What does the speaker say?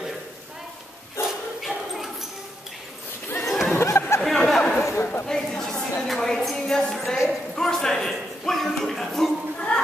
Later. Bye. Hey, I'm back. Hey, did you see the new A-Team yesterday? Of course I did. What are you looking at?